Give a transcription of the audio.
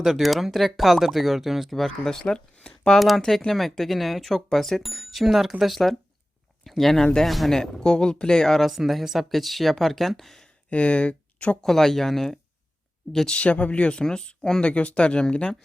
Kaldır diyorum. Direkt kaldırdı gördüğünüz gibi arkadaşlar. Bağlantı eklemek de yine çok basit. Şimdi arkadaşlar, genelde hani Google Play arasında hesap geçişi yaparken çok kolay yani geçiş yapabiliyorsunuz. Onu da göstereceğim yine.